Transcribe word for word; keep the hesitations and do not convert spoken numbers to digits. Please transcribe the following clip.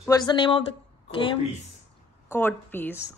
What's the name of the game? Piece. Code Piece.